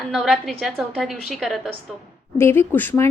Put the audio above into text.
नवरात्रीच्या चौथ्या दिवशी करत असतो. देवी.